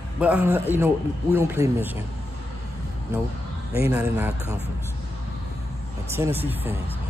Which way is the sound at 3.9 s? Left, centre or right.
Centre.